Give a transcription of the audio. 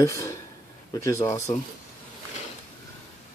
Which is awesome.